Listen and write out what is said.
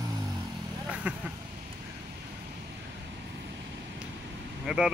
Это.